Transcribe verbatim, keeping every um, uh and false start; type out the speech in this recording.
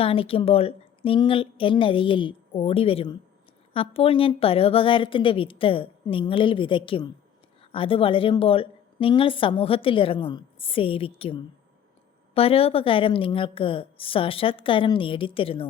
കാണിക്കുമ്പോൾ നിങ്ങൾ എന്നരികിൽ ഓടിവരും. അപ്പോൾ ഞാൻ പരോപകാരത്തിന്റെ വിത്ത് നിങ്ങളിൽ വിതയ്ക്കും. അത് വളരുമ്പോൾ നിങ്ങൾ സമൂഹത്തിലിറങ്ങും, സേവിക്കും. പരോപകാരം നിങ്ങൾക്ക് സാക്ഷാത്കാരം നേടിത്തരുന്നു.